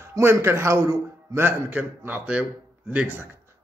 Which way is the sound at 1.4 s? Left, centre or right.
Right.